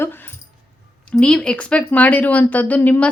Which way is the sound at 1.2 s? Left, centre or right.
Centre.